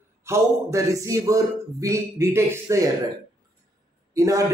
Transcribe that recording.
How the receiver will detect the error? In order